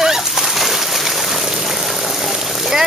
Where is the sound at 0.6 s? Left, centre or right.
Centre.